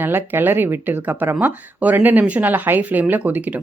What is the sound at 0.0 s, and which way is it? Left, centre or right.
Speech, right.